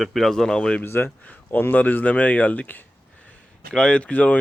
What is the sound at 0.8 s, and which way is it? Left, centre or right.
Speech, left.